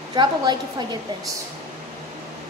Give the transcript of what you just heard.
Drop a like if I get this.